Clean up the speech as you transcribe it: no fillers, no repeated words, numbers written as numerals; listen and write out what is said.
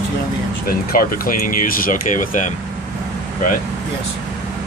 On the engine. Then carpet cleaning use is okay with them, right? Yes.